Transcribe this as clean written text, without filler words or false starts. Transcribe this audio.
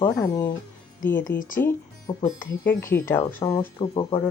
পর আমি দিয়ে দিয়েছি ওপর থেকে ঘিটাও। সমস্ত উপকরণ।